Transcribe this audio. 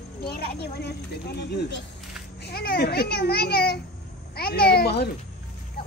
Berak dia warna putih. Mana? Mana? Mana? Mana? Lemah tu.